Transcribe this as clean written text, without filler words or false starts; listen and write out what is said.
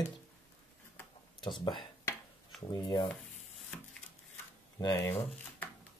تصبح شوية ناعمة.